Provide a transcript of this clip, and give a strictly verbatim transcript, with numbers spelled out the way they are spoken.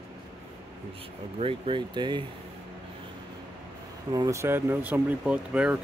It was a great, great day. And on a sad note, somebody bought the barricade.